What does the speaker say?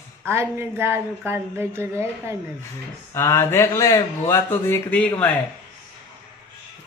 आदमी दारू कान बैठे रहे का नहीं। हाँ, देख ले बुआ, तू देख देख मैं।